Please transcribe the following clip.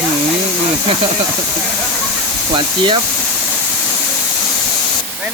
หวานเจี๊ยบ